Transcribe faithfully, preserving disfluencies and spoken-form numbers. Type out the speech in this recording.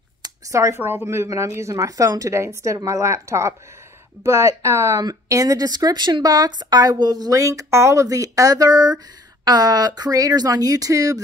Sorry for all the movement. I'm using my phone today instead of my laptop. But um, in the description box, I will link all of the other uh, creators on YouTube.